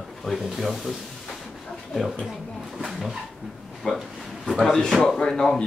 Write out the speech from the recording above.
Or you can take out first. Take out first. No? But to cut it short, right now he.